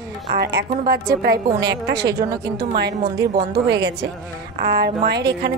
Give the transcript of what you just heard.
আর এখন বাজছে প্রায় 12:45, সেই জন্য কিন্তু মায়ের মন্দির বন্ধ হয়ে গেছে। আর মায়ের এখানে